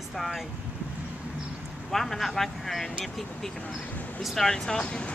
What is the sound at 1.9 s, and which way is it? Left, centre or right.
Speech, centre.